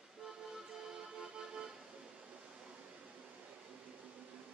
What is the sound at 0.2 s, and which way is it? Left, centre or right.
Music, centre.